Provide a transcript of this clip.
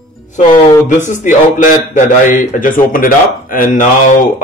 So this is the outlet that I just opened it up, and now